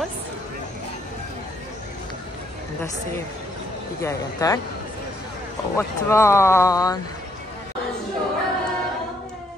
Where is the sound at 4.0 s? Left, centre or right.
Centre.